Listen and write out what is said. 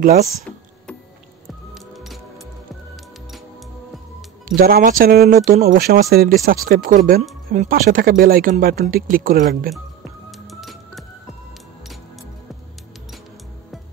Glass. যারা আমার চ্যানেলে নতুন অবশ্যই আমার চ্যানেলটি সাবস্ক্রাইব করবেন এবং পাশে থাকা বেল আইকন বাটনটি ক্লিক করে রাখবেন।